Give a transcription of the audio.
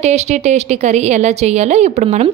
Tasty tasty curry ఎలా చేయాలో ఇప్పుడు మనం